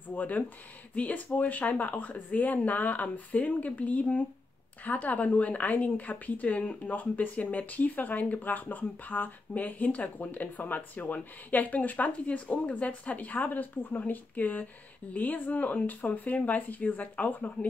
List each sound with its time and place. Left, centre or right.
0.1 s a woman's voice: left